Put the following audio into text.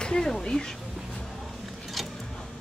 Here's a leash.